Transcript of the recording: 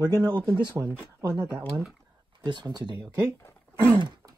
We're gonna open this one. Oh, not that one. This one today, okay?